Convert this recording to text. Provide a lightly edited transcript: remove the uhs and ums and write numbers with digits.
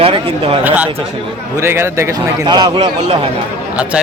কিনতে হয় ভাই, দেখে শুনে। ঘুরে গেলে দেখে শুনে কিনতে হয়। তাড়াহুড়া করলে হয় না। আচ্ছা।